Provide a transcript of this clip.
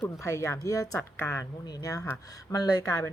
คุณพยายามที่จะจัดการพวกนี้เนี่ยค่ะ มันเลยกลายเป็น